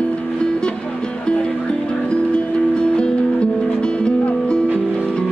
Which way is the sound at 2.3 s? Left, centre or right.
Left.